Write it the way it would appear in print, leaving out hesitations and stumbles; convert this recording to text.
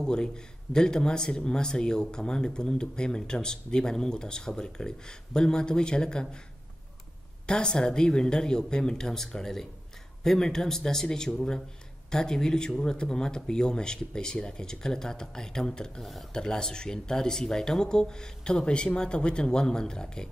وګورئ، دلته ما سره یو command په نوم د payment terms دی باندې مونږ تاسو خبرې کړې. بل ما ته وایي چې هلکه، تا سره دی vendor یو payment terms کړی دی. Payment terms داسې دی چې وروره، تا ته ویلو چې وروره، ته به ماته په یو میاشت کې پیسې راکړې چې کله تا ته item ترلاسه شو، یعنی تا receive item وکړو، ته به پیسې ماته within one month راکړې.